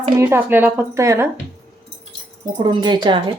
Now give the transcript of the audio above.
Minute आपल्याला फक्त याला उकडून घ्यायचे आहे.